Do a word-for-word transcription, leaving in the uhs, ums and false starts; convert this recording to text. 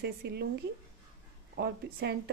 से सिल लूँगी और सेंटर।